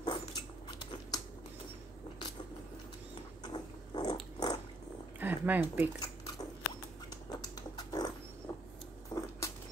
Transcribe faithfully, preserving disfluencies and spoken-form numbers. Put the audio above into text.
Hai, mai un pic.